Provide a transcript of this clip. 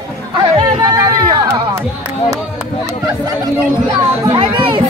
Hai visto?